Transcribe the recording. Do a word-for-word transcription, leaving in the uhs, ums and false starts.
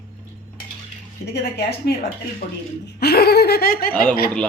இதுக்கு இந்த காஷ்மீர் வத்தல் பொடி இருக்கு. அதை போட்டுடலாம்.